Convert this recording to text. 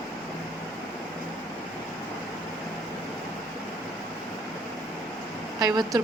50.